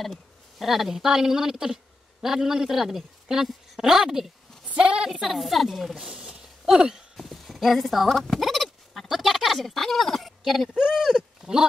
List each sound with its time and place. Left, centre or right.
0.0 s speech: centre
4.7 s a woman's voice: right
5.2 s speech: centre
7.2 s clip-clop: centre
8.1 s bleat: centre
9.1 s speech: centre
10.8 s speech: centre